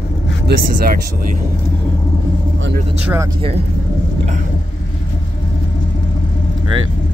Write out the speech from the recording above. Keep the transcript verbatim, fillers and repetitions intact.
This is actually under the truck here. Right?